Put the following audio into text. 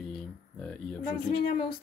i je wrzucić. Zmieniamy.